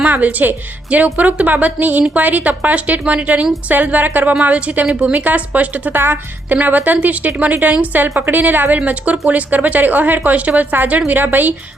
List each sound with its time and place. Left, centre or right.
0.0 s speech: right